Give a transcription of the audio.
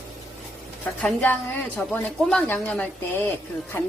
간장을 저번에 꼬막 양념할 때 그